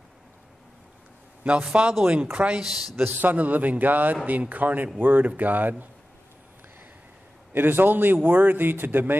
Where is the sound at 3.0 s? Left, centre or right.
Right.